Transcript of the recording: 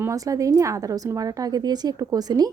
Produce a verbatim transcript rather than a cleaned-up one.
মশলা দিইনি, আদা রসুন বাটাটা আগে দিয়েছি, একটু কষে নিই।